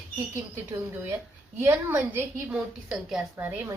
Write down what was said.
ही किमती ठेवून घेऊयात. एन म्हणजे ही मोठी संख्या असणार आहे.